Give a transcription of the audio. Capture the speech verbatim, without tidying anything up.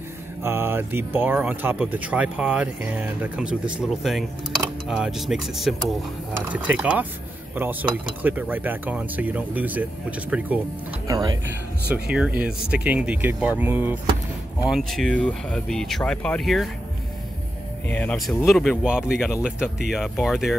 Uh, the bar on top of the tripod, and it comes with this little thing. Uh, just makes it simple uh, to take off, but also you can clip it right back on so you don't lose it, which is pretty cool. All right, so here is sticking the GigBAR Move onto uh, the tripod here. And obviously a little bit wobbly, got to lift up the uh, bar there.